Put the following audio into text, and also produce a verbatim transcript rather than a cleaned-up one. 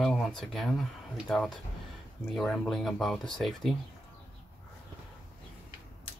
Once again, without me rambling about the safety.